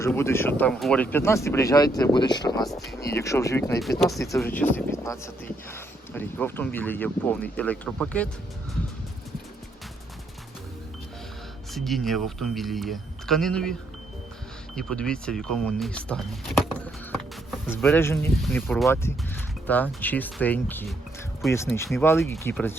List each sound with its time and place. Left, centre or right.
0.0 s speech: centre
2.6 s speech: centre
11.7 s speech: centre
14.8 s speech: centre